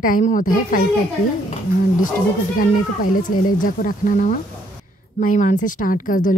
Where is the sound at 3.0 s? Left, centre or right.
Left.